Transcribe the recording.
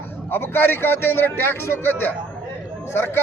ಅಬಕಾರಿ ಖಾತೆ ಅಂದ್ರೆ ಟ್ಯಾಕ್ಸ್ ಹೋಗತ್ತೆ ಸರ್ಕಾರ.